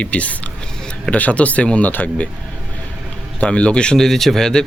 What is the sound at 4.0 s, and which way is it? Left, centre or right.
Speech, centre.